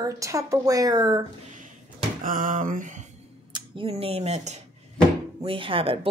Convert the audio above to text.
Tupperware, you name it, we have it.